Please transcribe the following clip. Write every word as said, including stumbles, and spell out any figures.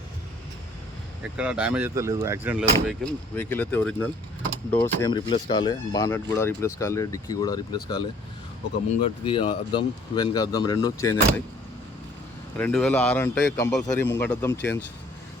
ఎక్కడ డ్యామేజ్ అయితే లేదు, యాక్సిడెంట్ లేదు. వెహికల్ వెహికల్ అయితే ఒరిజినల్. డోర్స్ ఏం రిప్లేస్ కాలే, బానెట్ కూడా రీప్లేస్ కాలే, డిక్కీ కూడా రీప్లేస్ కాలే. ఒక ముంగటిది అద్దం, వెనక అద్దం రెండు చేంజ్ అయినాయి. రెండు వేల ఆరు అంటే కంపల్సరీ ముంగట అద్దం చేంజ్.